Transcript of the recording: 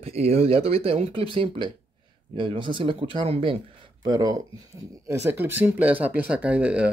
Y ya tuviste un clip simple. Yo no sé si lo escucharon bien, pero ese clip simple, esa pieza cae.